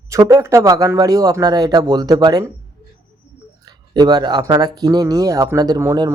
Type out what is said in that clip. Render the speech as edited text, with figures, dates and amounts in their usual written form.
ছোট একটা বাগান বাড়িও আপনারা এটা বলতে পারেন। এবার আপনারা কিনে নিয়ে আপনাদের মনের।